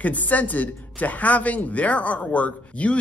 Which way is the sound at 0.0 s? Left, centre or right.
Left.